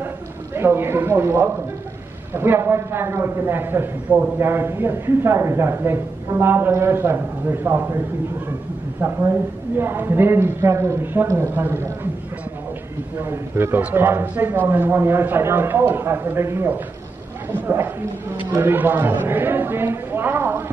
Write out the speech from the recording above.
So, oh, you're welcome. If we have one tiger, we give access to both yards. We have two tigers out today. From out on the other side because they're solitary creatures and keep them separated. Yeah. Today these tigers are shut, we have tigers on each side. Look at those They have a paws. signal, and then one on the other side, now, oh, it's time for a big meal. The big barn. Wow.